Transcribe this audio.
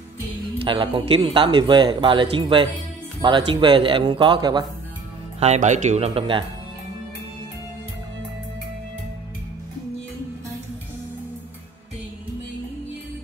Hay là con kiếm 80V hay 309V. 309V thì em cũng có các bác. 27.500.000.